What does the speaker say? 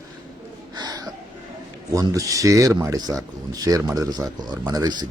ಒಂದು ಶೇರ್ ಮಾಡಿ ಸಾಕು, ಒಂದು ಶೇರ್ ಮಾಡಿದ್ರೆ ಸಾಕು, ಅವ್ರ ಮನೆಗೆ.